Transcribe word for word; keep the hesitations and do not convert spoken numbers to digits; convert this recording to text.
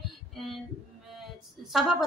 सभापति।